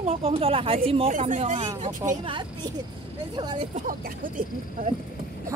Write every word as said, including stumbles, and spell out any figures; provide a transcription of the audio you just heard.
我講咗啦，下次唔好咁樣啊！我講。企埋一邊，你就話你幫我搞掂佢。